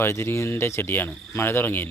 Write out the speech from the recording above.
വഴുതിരിങ്ങിന്റെ ചെടിയാണ്. മഴ തുടങ്ങിയില്ലേ?